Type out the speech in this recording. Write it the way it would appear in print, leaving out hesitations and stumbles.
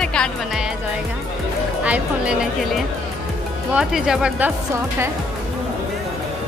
Card बनाया जाएगा iPhone लेने के लिए। बहुत ही ज़बरदस्त शॉप है।